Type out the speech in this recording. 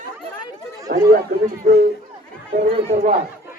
आणि या कमिटीचे सर्वे सर्वा.